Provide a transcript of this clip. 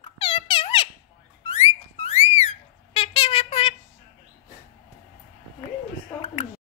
Why didn't you stop in the